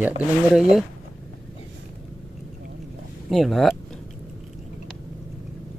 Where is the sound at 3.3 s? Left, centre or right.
Centre.